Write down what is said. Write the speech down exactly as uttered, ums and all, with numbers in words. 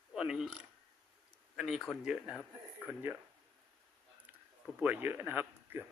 วันนี้ วันนี้คนเยอะนะครับ คนเยอะ ผู้ป่วยเยอะนะครับ เกือบ